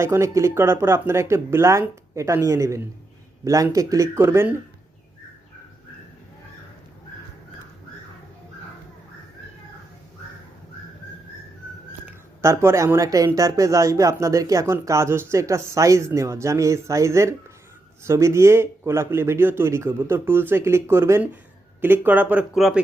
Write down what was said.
আইকনে ক্লিক করার পর আপনারা একটা ব্ল্যাঙ্ক এটা নিয়ে নেবেন, ব্ল্যাঙ্কে ক্লিক করবেন। তারপর এমন একটা ইন্টারফেস আসবে। আপনাদেরকে এখন কাজ হচ্ছে একটা সাইজ নেওয়া, যে আমি এই সাইজের ছবি দিয়ে কোলাকুলি ভিডিও তৈরি করব। তো টুলসে ক্লিক করবেন, ক্লিক করার পর ক্রপে।